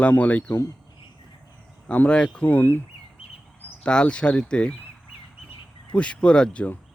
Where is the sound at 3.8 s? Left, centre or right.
Centre.